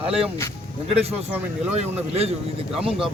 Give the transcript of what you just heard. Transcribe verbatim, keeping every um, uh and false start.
ఆలయం వెంకటేశ్వర స్వామి నిలవై ఉన్న విలేజ్ ఇది గ్రామం కాబట్టి.